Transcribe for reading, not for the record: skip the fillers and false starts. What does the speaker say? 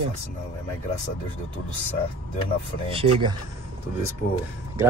Fácil não, velho, mas graças a Deus deu tudo certo. Deus na frente. Chega. Tudo isso por.